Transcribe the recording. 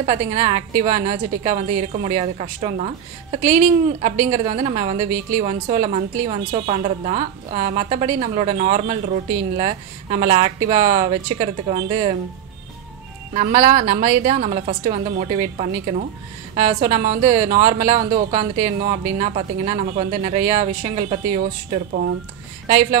பார்த்திங்கன்னா ஆக்டிவாக எனர்ஜெட்டிக்காக வந்து இருக்க முடியாது, கஷ்டம் தான். ஸோ க்ளீனிங் அப்படிங்கிறது வந்து நம்ம வந்து வீக்லி ஒன்ஸோ இல்லை மந்த்லி ஒன்ஸோ பண்ணுறது தான். மற்றபடி நம்மளோட நார்மல் ரொட்டீனில் நம்மளை ஆக்டிவாக வச்சுக்கிறதுக்கு வந்து நம்ம தான் நம்மளை ஃபஸ்ட்டு வந்து மோட்டிவேட் பண்ணிக்கணும். ஸோ நம்ம வந்து நார்மலாக வந்து உட்காந்துட்டே இருந்தோம் அப்படின்னா பார்த்திங்கன்னா நமக்கு வந்து நிறையா விஷயங்கள் பற்றி யோசிச்சுட்டு இருப்போம். லைஃப்பில்.